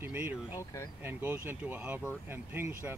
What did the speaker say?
meters and goes into a hover and pings that